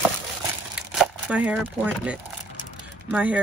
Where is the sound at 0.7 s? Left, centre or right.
Centre.